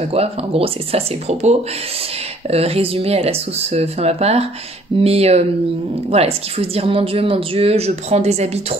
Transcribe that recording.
Pas quoi. Enfin, en gros, c'est ça ses propos, résumé à la sauce Femme à part. Mais voilà, est-ce qu'il faut se dire mon Dieu, mon Dieu, je prends des habits trop